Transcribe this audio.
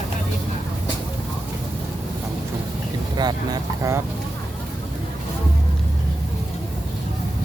ทำชุมกินตลาดนัดครับ